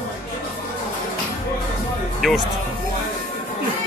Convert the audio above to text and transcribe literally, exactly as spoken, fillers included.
Just.